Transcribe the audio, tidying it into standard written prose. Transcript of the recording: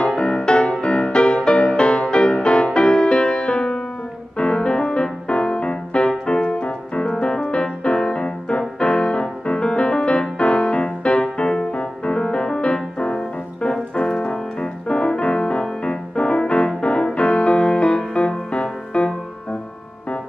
(no speech)